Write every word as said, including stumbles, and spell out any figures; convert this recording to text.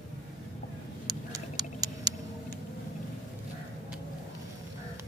(no speech)